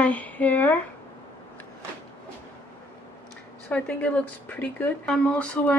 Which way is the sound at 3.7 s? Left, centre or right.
Centre.